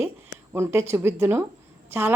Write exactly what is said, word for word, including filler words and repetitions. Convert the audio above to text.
ఉంటే చూపిద్దును. చాలా.